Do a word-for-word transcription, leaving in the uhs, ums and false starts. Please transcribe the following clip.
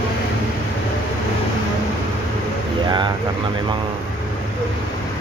Ya, karena memang.